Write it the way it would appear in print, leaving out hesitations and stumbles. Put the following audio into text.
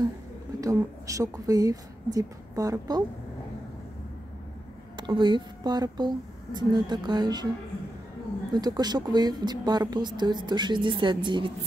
Потом Shockwave Deep Purple. Wave Purple. Цена такая же. Но только Shockwave Deep Purple стоит 169.